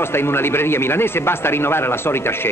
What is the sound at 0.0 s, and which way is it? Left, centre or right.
Speech, left.